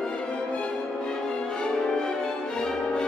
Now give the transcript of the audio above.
(no speech)